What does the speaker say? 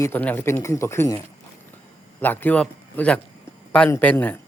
ตอนแรกที่เป็นครึ่งต่อครึ่งอะ หลักที่ว่ารู้จักปั้นเป็นอะ